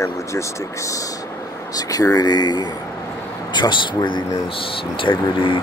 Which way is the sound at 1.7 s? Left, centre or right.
Left.